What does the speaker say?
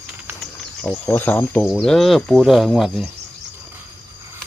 เอาขอสามโตเด้อปู่เด้องวดนี้